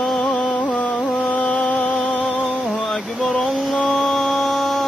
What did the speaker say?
أكبر، الله.